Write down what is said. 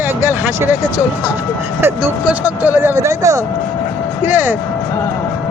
একগাল হাসি রেখে চলবা, দুঃখ সব চলে যাবে, তাই তো? কিরে?